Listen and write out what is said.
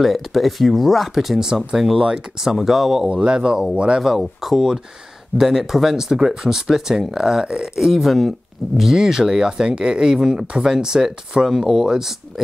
But if you wrap it in something like Samegawa or leather or whatever, or cord, then it prevents the grip from splitting. Even usually, I think, it even prevents it from, or it's